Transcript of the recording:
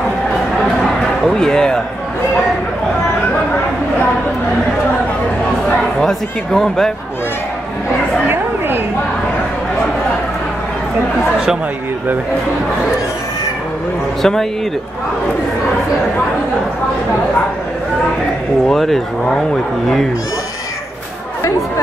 Oh yeah. Why does he keep going back for it? It's yummy. Show them how you eat it, baby. Show them how you eat it. What is wrong with you?